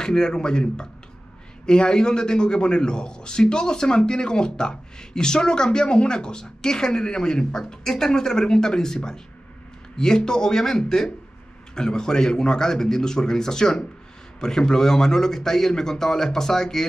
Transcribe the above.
Generar un mayor impacto? Es ahí donde tengo que poner los ojos. Si todo se mantiene como está y solo cambiamos una cosa, ¿qué generaría mayor impacto? Esta es nuestra pregunta principal. Y esto, obviamente, a lo mejor hay alguno acá, dependiendo de su organización. Por ejemplo, veo a Manolo que está ahí, él me contaba la vez pasada que